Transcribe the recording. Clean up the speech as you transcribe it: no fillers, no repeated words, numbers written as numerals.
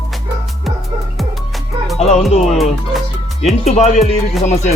ಅಲ್ಲ, ಒಂದು 8 ಬಾವಿಯಲ್ಲಿ ಈ ರೀತಿ ಸಮಸ್ಯೆ.